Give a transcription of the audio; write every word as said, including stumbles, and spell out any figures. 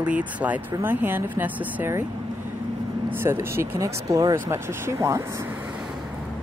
Lead slide through my hand if necessary, so that she can explore as much as she wants.